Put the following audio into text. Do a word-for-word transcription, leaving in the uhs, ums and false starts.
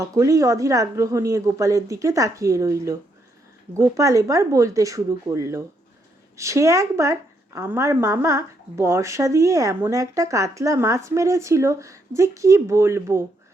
সকলেই অধীর আগ্রহ নিয়ে গোপালের দিকে তাকিয়ে রইল। গোপাল এবার বলতে শুরু করলো, সে একবার আমার মামা বর্ষা দিয়ে এমন একটা কাতলা মাছ মেরেছিল যে কি বলবো।